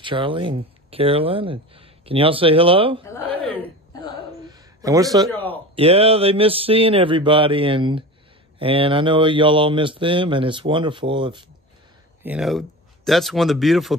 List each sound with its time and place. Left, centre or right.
0.0 s speech: centre
3.1 s chuckle: centre
4.5 s a sound: centre
5.3 s speech: centre
5.8 s speech: right
12.2 s speech: centre